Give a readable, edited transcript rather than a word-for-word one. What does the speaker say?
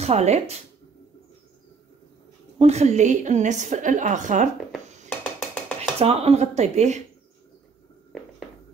الخليط ونخلي النصف الآخر حتى نغطي به.